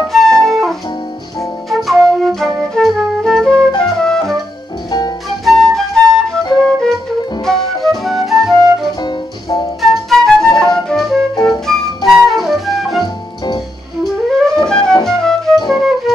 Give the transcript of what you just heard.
(no speech)